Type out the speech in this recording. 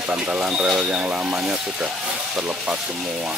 Bantalan rel yang lamanya sudah terlepas semua.